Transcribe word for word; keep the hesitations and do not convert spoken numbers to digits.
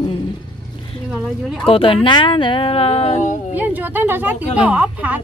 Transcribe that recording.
Cổ tờ ná nữa. Yên cho tên là sao tí tao áp phá.